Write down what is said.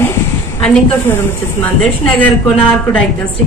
And ఇంకో showroom వచ్చేసి Mandesh Nagar Konark diagnostic.